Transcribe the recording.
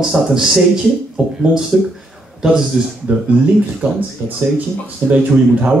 Staat een C'tje op het mondstuk. Dat is dus de linkerkant, dat C'tje. Dus dan weet je hoe je moet houden.